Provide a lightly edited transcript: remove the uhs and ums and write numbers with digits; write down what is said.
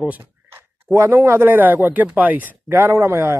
Cosa. Cuando un atleta de cualquier país gana una medalla.